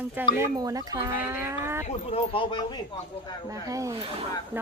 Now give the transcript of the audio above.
ใจแม่โมนะครับ พูดเอาเผาไปเอาพี่ มาให้